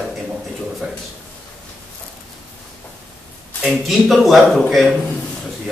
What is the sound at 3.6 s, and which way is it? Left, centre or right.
A man's voice, centre.